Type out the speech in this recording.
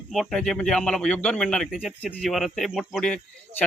मोठं जे म्हणजे आम्हाला योगदान मिळणार आहे त्याच्यात शेती शिवारात ते मोठमोठे.